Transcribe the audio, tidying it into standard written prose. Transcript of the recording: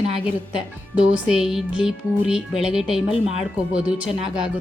ಚೆನ್ನಾಗಿರುತ್ತೆ. ದೋಸೆ, ಇಡ್ಲಿ, ಪೂರಿ ಬೆಳಗ್ಗೆ ಟೈಮಲ್ಲಿ ಮಾಡ್ಕೋಬೋದು, ಚೆನ್ನಾಗಾಗುತ್ತೆ.